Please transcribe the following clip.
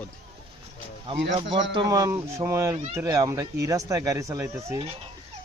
আমরা বর্তমান সময়ের ভিতরে আমরা এই রাস্তায় গাড়ি চালাইতেছি।